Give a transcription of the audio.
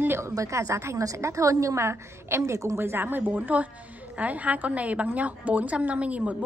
Liệu với cả giá thành nó sẽ đắt hơn nhưng mà em để cùng với giá 14 thôi. Đấy, hai con này bằng nhau 450.000 một bộ.